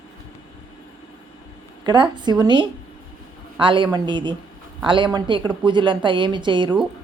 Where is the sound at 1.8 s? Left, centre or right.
Centre.